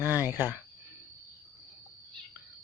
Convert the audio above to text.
ง่ายค่ะ